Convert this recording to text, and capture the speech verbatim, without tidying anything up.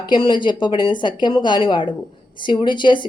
వాక్యంలో చెప్పబడిన సఖ్యము కాని వాడవు. శివుడిచే.